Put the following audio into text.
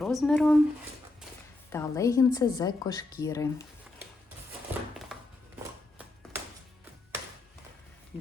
Розміру та легінси з екошкіри.